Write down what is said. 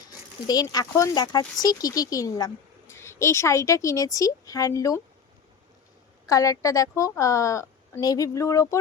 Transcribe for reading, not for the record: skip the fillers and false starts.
দেন এখন দেখাচ্ছি কী কী কিনলাম। এই শাড়িটা কিনেছি, হ্যান্ডলুম। কালারটা দেখো, নেভি ব্লুর ওপর।